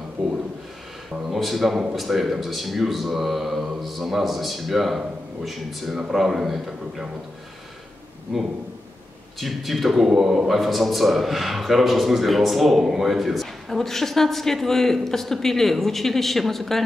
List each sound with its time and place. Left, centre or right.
0.2 s a man's voice: centre
8.3 s a man's voice: centre
9.4 s a man's voice: centre